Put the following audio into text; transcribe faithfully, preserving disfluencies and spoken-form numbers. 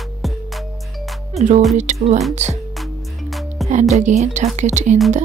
Roll it once and again tuck it in the